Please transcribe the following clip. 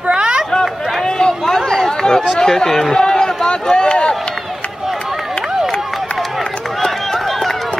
Brett's kicking.